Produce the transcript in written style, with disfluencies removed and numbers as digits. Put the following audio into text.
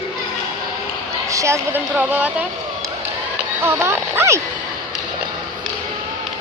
Сейчас будемо пробувати. Оба. Ай!